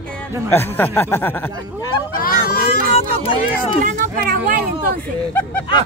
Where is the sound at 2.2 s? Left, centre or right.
Left.